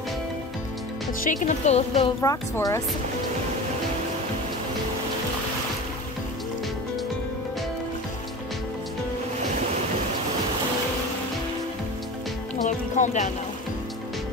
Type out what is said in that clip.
It's shaking up the rocks for us. Although it can calm down now.